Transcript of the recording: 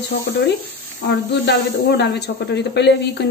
6 कटोरी, और दूध डालबै तऽ ओहो डालबै 6 कटोरी। तऽ पहिले अभी कनि।